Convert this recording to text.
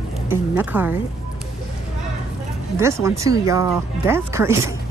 In the cart. This one too, y'all. That's crazy.